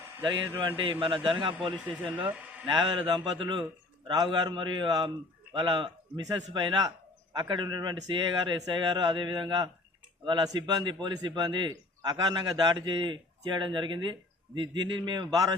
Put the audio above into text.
జరిగినటువంటి మన జనగాం పోలీస్ స్టేషన్లో న్యాయవాద దంపతులు రావు గారు మరియు వాళ్ళ మిసెస్ పైన అక్కడ ఉన్నటువంటి సిఐ గారు, ఎస్ఐ గారు, అదేవిధంగా వాళ్ళ సిబ్బంది, పోలీస్ సిబ్బంది అకారణంగా దాడి చేయడం జరిగింది. దీన్ని మేము బార్.